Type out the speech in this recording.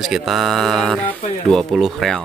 Sekitar 20 real.